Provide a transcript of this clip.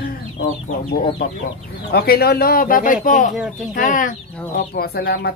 Opo, buo pa po. Okay, Lolo, bye-bye po. Thank you, thank you. Ha? Oo. Opo, salamat.